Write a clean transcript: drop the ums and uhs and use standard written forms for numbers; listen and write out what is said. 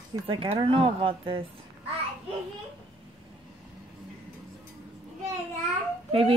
He's like, I don't know about this. Maybe.